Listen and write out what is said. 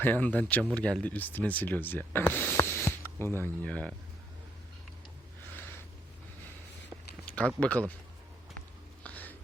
Ayağından çamur geldi, üstüne siliyoruz ya. Ulan ya. Kalk bakalım.